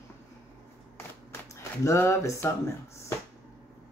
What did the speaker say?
Love is something else.